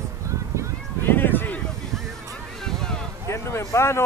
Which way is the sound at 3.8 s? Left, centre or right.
Left.